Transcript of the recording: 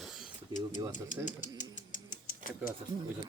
어디 여기 왔었어요? 학교 왔었 오셨.